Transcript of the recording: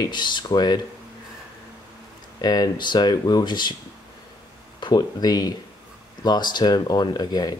H squared, and so we'll just put the last term on again.